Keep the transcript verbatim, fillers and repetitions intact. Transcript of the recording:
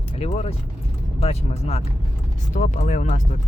Ліворуч. Бачимо знак стоп, але у нас тут.